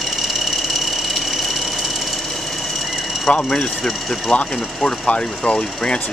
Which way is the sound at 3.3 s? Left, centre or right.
Left.